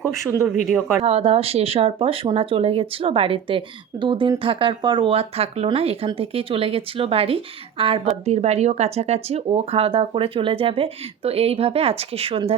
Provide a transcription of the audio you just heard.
খুব সুন্দর ভিডিও করে। খাওয়া দাওয়া শেষ হওয়ার পর সোনা চলে গেছিলো বাড়িতে। দুদিন থাকার পর ও আর থাকলো না, এখান থেকেই চলে গেছিলো বাড়ি। আর বদ্দির বাড়িও কাছাকাছি, ও খাওয়া দাওয়া করে চলে যাবে। তো এইভাবে আজকে সন্ধ্যা।